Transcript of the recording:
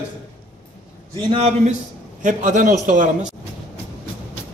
Zihni abimiz hep Adana ustalarımız.